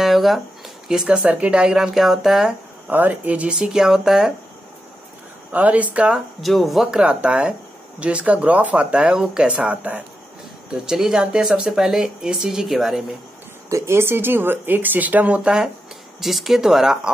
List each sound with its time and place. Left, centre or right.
0.0 s a sound: centre
0.8 s speech: centre
1.3 s speech: centre
2.9 s speech: right; by 4.3 s centre
5.5 s speech: right
6.1 s speech: centre
6.9 s speech: centre
10.7 s speech: centre
13.7 s speech: right
16.2 s speech: centre